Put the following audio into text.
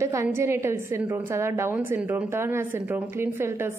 Congenital syndromes, அதாவது Down syndrome, Turner syndrome, Klinefelter.